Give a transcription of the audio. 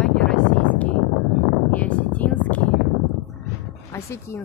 Российский и осетинский. Осетинский.